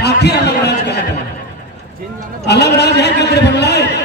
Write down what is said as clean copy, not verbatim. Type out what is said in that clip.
आखिर अलग राज काहे बनलै? अलग राज है खातिर बनलै।